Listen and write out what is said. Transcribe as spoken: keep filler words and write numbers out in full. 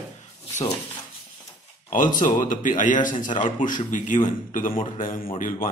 So also the I R sensor output should be given to the motor driving module one.